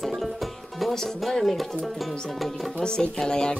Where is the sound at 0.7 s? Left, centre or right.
Centre.